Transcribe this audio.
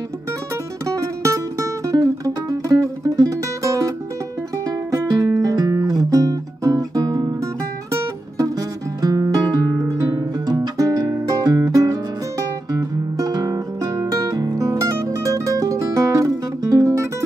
(no speech)